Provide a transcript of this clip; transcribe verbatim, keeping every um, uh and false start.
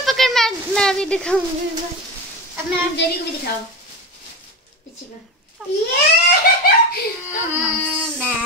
पकड़, मैं मैं भी दिखाऊंगी। अब मैं देवी को भी दिखाओ पीछे का। ये। मैं।